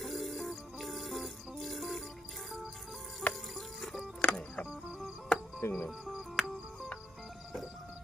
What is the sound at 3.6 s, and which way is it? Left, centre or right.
Music, centre.